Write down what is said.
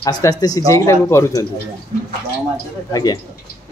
ଆସ୍ତେ ଆସ୍ତେ ସିଝେଇକି ତାକୁ କରୁଛନ୍ତି। ଆଜ୍ଞା।